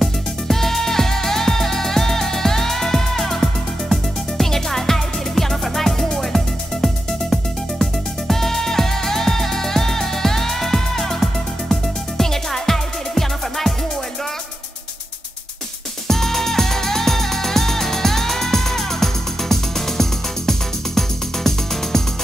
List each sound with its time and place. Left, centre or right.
0.0 s music: centre
16.1 s music: centre